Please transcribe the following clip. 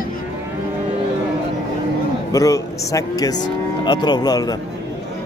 1.8 atroflarida.